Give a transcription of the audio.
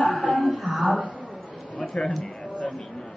奔跑。我窗嚟嘅，雙面。